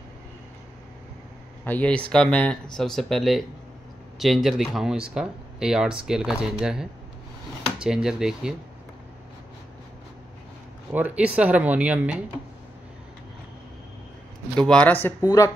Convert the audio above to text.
आइए इसका मैं सबसे पहले चेंजर दिखाऊं। इसका ये 8 स्केल का चेंजर है, चेंजर देखिए। और इस हारमोनियम में दोबारा से पूरा